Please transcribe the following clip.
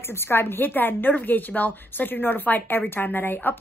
Subscribe and hit that notification bell so that you're notified every time that I upload.